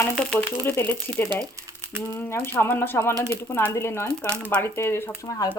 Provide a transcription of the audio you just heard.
মানে তো প্রচুর তেলের ছিটে দেয়। আমি সামান্য সামান্য যেটুকু না দিলে নয়, কারণ বাড়িতে সবসময় হালকা।